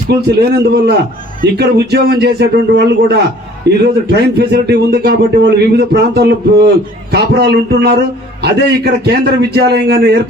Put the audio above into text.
Schools లేనందువల్ల ఇక్కడ ఉద్యోగం చేసేటువంటి వాళ్ళు కూడా ఈరోజు ట్రైన్ ఫెసిలిటీ ఉంది కాబట్టి వాళ్ళు వివిధ ప్రాంతాల్లో కాపురాలు ఉంటున్నారు. అదే ఇక్కడ కేంద్ర విద్యాలయంగానే.